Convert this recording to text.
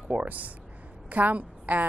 Course. Come.